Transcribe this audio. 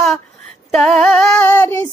तर।